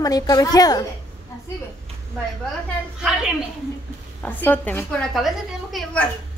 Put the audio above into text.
María cabeceada. Así ve. Así ve. Vaya, voy a agarrar. Jáleme. Azóteme. Y con la cabeza tenemos que llevarlo.